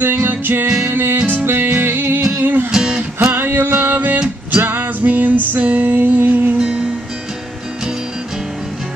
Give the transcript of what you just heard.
Thing I can't explain how your loving drives me insane.